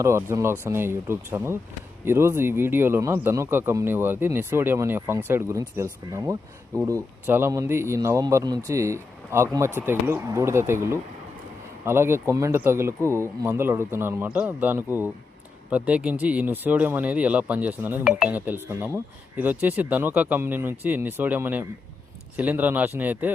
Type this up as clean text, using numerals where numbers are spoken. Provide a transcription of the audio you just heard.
Arjun logs అనే YouTube channel. ఈరోజు ఈ వీడియోలోన ధనుకా కంపెనీ వారిది నిసోడియం అనే ఫంగిసైడ్ గురించి తెలుసుకుందాము. ఇప్పుడు చాలామంది ఈ నవంబర్ నుంచి ఆకుమచ్చ తెగులు, బూడిద తెగులు, అలాగే కొమ్మెండు తెగులకు మందులు అడుగుతున్నారు అనమాట. దానికి ప్రత్యేకించి ఈ నిసోడియం అనేది ఎలా పనిచేస్తుంది అనేది ముఖ్యంగా తెలుసుకుందాము. ఇది వచ్చేసి ధనుకా కంపెనీ నుంచి నిసోడియం అనే శిలీంద్ర నాశిని అయితే.